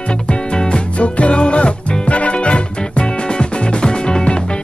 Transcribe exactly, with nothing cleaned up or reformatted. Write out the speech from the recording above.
So get on up.